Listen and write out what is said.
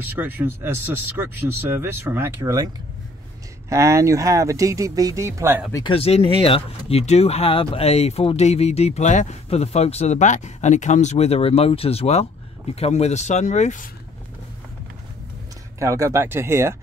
A subscription service from AcuraLink. And you have a DVD player, because in here you do have a full DVD player for the folks at the back, and it comes with a remote as well. You come with a sunroof. Okay, I'll go back to here.